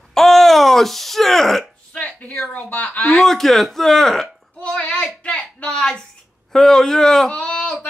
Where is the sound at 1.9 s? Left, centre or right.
Left.